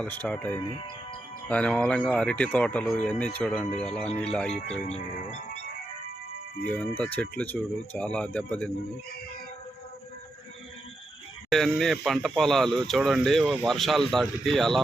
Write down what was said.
Start అయినాయి. దాని మూలంగా అరటి తోటలు ఇవన్నీ చూడండి ఎలా నీళ్ళు ఆగిపోయినాయో. ఇవంతా చెట్లు చూడు చాలా దెబ్బతింది. ఇవన్నీ పంట పొలాలు చూడండి, వర్షాల దాటికి ఎలా.